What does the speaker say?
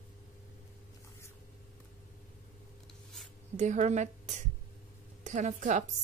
The Hermit, Ten of Cups.